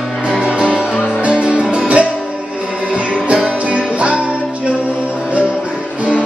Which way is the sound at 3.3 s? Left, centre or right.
Right.